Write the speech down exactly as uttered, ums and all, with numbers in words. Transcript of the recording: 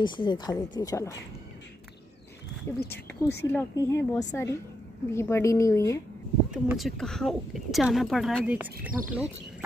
इसे दिखा देती हूँ। चलो, ये भी छटकू सी लौकी है, बहुत सारी, ये बड़ी नहीं हुई है। तो मुझे कहाँ जाना पड़ रहा है देख सकते हैं आप लोग।